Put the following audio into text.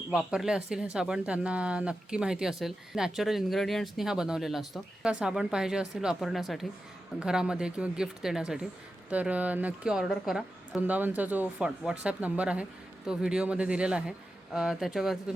वापरले असतील हे साबण त्यांना नक्की माहिती असेल. नॅचरल इन्ग्रेडियंट्सनी हा बनवलेला असतो. हा साबण पाहिजे असतील वापरण्यासाठी घरामध्ये किंवा गिफ्ट देण्यासाठी तर नक्की ऑर्डर करा. वृंदावनचा जो व्हॉट्सॲप नंबर आहे तो व्हिडिओमध्ये दिलेला आहे, त्याच्यावरती तुम्ही.